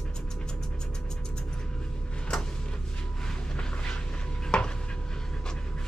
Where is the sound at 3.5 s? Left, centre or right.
Left.